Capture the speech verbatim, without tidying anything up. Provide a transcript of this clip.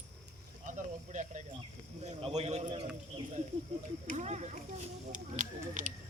ಹೋಗಿ ಹೋಗಿ.